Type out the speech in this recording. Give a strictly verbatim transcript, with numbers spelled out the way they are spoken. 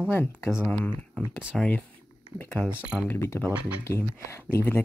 When, because um, I'm sorry if, because I'm gonna be developing the game. Leave in the